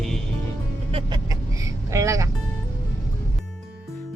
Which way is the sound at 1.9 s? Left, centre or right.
Centre.